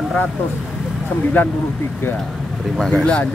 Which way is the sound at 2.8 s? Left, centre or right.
Centre.